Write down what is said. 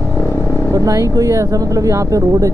और ना ही कोई ऐसा मतलब यहाँ पे रोड।